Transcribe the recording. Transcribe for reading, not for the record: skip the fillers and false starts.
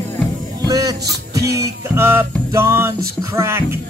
Let's peek up Don's crack.